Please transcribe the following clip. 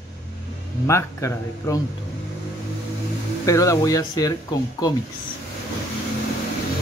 Máscara de pronto, pero la voy a hacer con cómics.